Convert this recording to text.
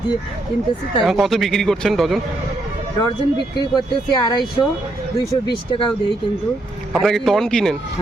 দিয়ে কিনতেছি তাই। এখন কত বিক্রি করছেন ডজন? ডর্জন বিক্রি করতেছি 250, 220 টাকাও দেই কিন্তু। আপনাকে টন কিনেন?